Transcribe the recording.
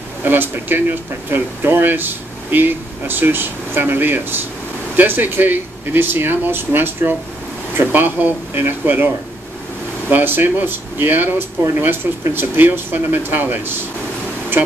A los pequeños productores y a sus familias. Desde que iniciamos nuestro trabajo en Ecuador, lo hacemos guiados por nuestros principios fundamentales.